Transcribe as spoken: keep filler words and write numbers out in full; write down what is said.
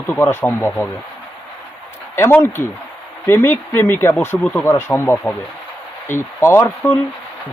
করা সম্ভব হবে, এমনকি প্রেমিক প্রেমিকা বশীভূত করা সম্ভব হবে। এই পাওয়ারফুল।